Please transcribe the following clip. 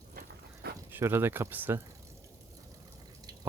Şurada kapısı.